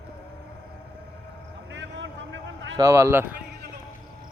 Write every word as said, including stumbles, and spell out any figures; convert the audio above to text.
সব আল্লাহ।